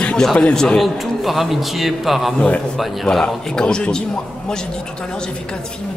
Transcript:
Il n'y a pas d'intérêt. Avant tout, par amitié, par amour pour Bagna. Voilà. Et quand je dis, moi j'ai dit tout à l'heure, j'ai fait 4 films.